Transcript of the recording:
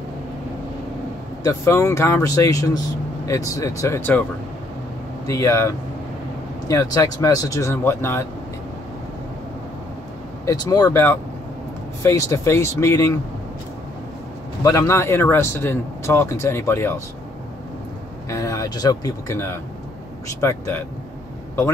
The phone conversations, it's over. The text messages and whatnot. It's more about face-to-face meeting, but I'm not interested in talking to anybody else. And I just hope people can respect that. But when